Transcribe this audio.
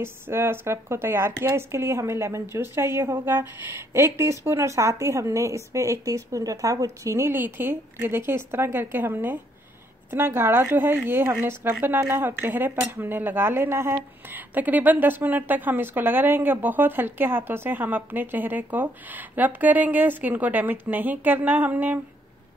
इस स्क्रब को तैयार किया। इसके लिए हमें लेमन जूस चाहिए होगा 1 टीस्पून, और साथ ही हमने इसमें 1 टीस्पून जो था वो चीनी ली थी। ये देखिए इस तरह करके हमने इतना गाढ़ा जो है ये हमने स्क्रब बनाना है और चेहरे पर हमने लगा लेना है। तकरीबन 10 मिनट तक हम इसको लगा रहेंगे। बहुत हल्के हाथों से हम अपने चेहरे को रब करेंगे, स्किन को डैमेज नहीं करना हमने।